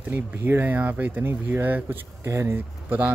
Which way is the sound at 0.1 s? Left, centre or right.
Right.